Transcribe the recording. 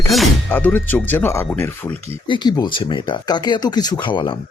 খালি? আদরের চোখ যেন আগুনের ফুলকি। এ কি বলছে মেয়েটা? কাকে এত কিছু খাওয়ালাম?